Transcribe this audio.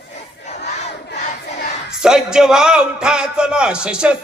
सज्ज व्हा, उठा, चला, सशस्त्र.